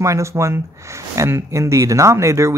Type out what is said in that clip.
minus 1. And in the denominator,